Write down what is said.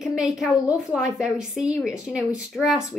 Can make our love life very serious. You know, we stress,